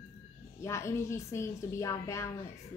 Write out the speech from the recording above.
Y'all energy seems to be off balance.